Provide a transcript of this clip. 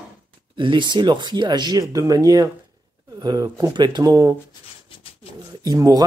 laisser leur fille agir de manière complètement immorale.